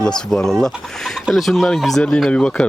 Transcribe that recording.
Subhanallah. Hele şunların güzelliğine bir bakar.